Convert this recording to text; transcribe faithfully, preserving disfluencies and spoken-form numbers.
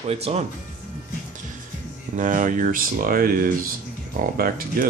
Plate's on. Now your slide is all back together.